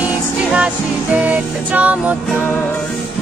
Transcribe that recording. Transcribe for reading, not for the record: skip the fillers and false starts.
মিষ্টি হাসি দেখতে চমৎকার।